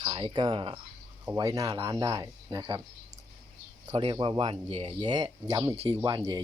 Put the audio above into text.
ขายก็เอาไว้หน้าร้านได้นะครับ เขาเรียกว่าว่านแย่แยะย้ำอีกทีว่านแย่